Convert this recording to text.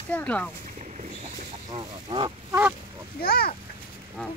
Go. Look.